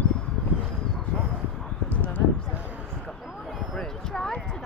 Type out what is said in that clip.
I know, so it's got the bridge. Drive to